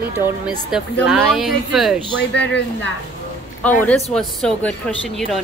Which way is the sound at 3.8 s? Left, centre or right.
Centre.